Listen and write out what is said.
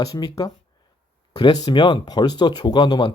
아십니까? 그랬으면 벌써 조관우만.